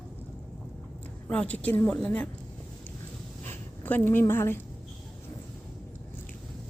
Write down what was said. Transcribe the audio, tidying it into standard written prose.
เราจะกินหมดแล้วเนี่ย เพื่อนยังไม่มาเลย